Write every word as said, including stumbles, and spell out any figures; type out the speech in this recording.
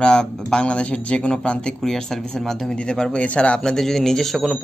বাংলাদেশের যে কোনো প্রান্তে কুরিয়ার সার্ভিসের মাধ্যমে দিতে পারবো। এছাড়া আপনাদের যদি নিজস্ব কোনো